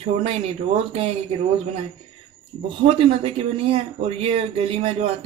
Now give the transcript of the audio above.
छोड़ना ही नहीं, रोज़ कहेंगे कि रोज़ बनाए। बहुत ही मज़े की बनी है। और ये गली में जो आते